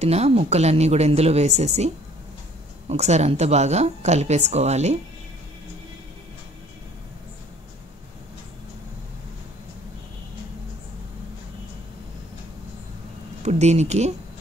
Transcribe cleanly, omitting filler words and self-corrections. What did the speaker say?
ముక్కలన్నీ కూడా ఇందులో వేసేసి ఒకసారి అంతా బాగా కలిపేసుకోవాలి. ఇప్పుడు దీనికి